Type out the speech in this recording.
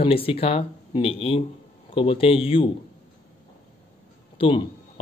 हमने सीखा नी को बोलते हैं यू, तुम।